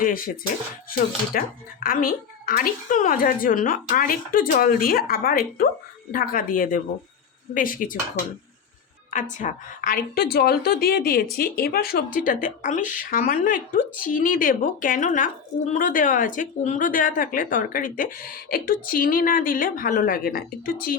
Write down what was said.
এসেছে সবজিটা। আমি আরেকটু মজার জন্য আর একটু জল দিয়ে আবার একটু ঢাকা দিয়ে দেব বেশ কিছুক্ষণ। আচ্ছা, আরেকটু জল তো দিয়ে দিয়েছি। এবার সবজিটাতে আমি সামান্য একটু চিনি দেব, কেননা কুমড়ো দেওয়া আছে। কুমড়ো দেওয়া থাকলে তরকারিতে একটু চিনি না দিলে ভালো লাগে না। একটু চিনি।